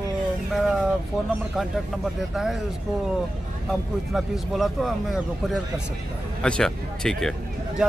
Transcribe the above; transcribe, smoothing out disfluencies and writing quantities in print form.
मेरा phone number, contact number देता है, उसको हमको इतना पीस बोला तो हम कुरियर कर सकता है। अच्छा, ठीक है।